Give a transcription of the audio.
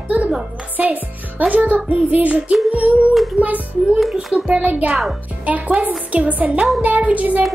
Tudo bom com vocês? Hoje eu tô com um vídeo aqui muito, mas muito super legal. É coisas que você não deve dizer.